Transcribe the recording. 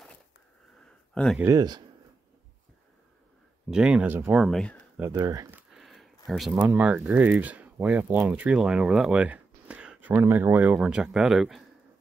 I think it is. Jane has informed me that there are some unmarked graves way up along the tree line over that way. So we're going to make our way over and check that out.